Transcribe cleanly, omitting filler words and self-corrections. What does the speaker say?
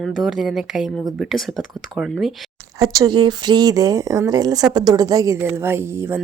ದೂರದಿಂದನೇ ಕೈ ಮುಗಿದ್ಬಿಟ್ಟು ಸ್ವಲ್ಪ ಹೊತ್ತು ಕೂತ್ಕೊಂಡ್ವಿ. ಅಚ್ಚುಗೆ ಫ್ರೀ ಇದೆ, ಅಂದರೆ ಎಲ್ಲ ಸ್ವಲ್ಪ ದೊಡ್ಡದಾಗಿದೆ ಅಲ್ವಾ ಈ ಒಂದು.